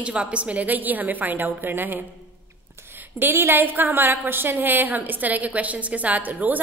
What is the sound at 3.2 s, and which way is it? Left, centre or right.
A woman's voice, right.